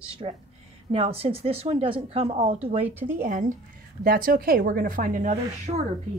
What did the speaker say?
Strip. Now, since this one doesn't come all the way to the end, that's okay. We're going to find another shorter piece.